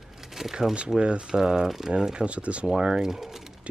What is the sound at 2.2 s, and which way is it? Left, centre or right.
Speech, right.